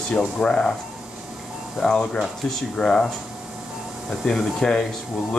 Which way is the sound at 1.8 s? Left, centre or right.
Centre.